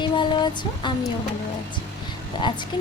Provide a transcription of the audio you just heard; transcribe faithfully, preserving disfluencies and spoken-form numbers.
ভালো আছো, আমিও ভালো আছি। তো আজকে।